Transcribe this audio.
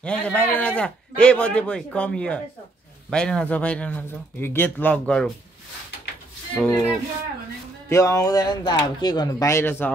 यहाँ बाहिर नजा। ए birthday boy, come here. बाहिर नजाऊ, बाहिर नजाऊ। यो गेट लक गरौँ। सो त्यो आउँदैन नि त, अब के गर्नु, बाहिर छ।